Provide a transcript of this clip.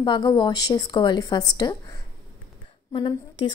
బాగా వాష్ చేసుకోవాలి. ఫస్ట్ మనం.